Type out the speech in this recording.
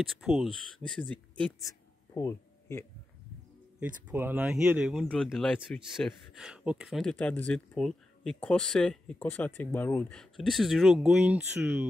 Eight poles. This is the eighth pole here. Eight pole, and I here they even draw the light reach safe. Okay, for to start this eight pole, Ikose Ategba Road. So this is the road going to.